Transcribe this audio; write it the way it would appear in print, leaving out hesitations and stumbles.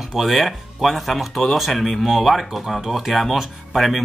Poder cuando estamos todos en el mismo barco, cuando todos tiramos para el mismo.